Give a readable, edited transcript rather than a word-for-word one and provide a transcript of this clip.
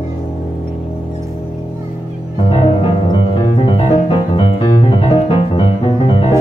(no speech)